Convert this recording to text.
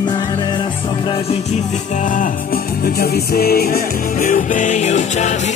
Era só pra gente ficar. Eu te avisei, meu bem, eu te avisei.